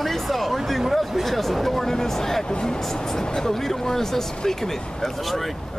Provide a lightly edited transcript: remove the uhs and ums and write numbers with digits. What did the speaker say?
Esau. Only thing with us, we just a thorn in his side because we the ones that's speaking it. That's right.